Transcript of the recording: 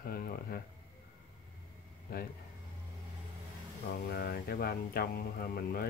Hơn các bạn ha. Đấy. Còn cái van trong mình mới.